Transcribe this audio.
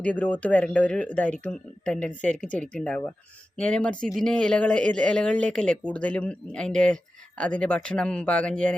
Growth വരേണ്ട ഒരു ഇതായിരിക്കും, ടെൻഡൻസി ആയിരിക്കും ചെടിക്കുണ്ടാവുക. നേരെ മറിച്ച് ഇതിനെ ഇലകളിലേക്കല്ലേ കൂടുതലും അതിന്റെ ഭക്ഷണം പാകം ചെയ്യാൻ.